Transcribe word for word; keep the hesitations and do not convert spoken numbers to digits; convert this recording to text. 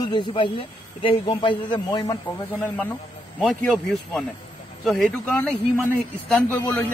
বেছি পাইছিলে। তেতিয়া সি গম পাইছিলে যে মই ইমান প্ৰফেচনেল মানুহ, মই কিয় ভিউজ পোৱা নাই। চ' সেইটো কাৰণে সি মানে ষ্টাণ্ট কৰিব লৈছিলে।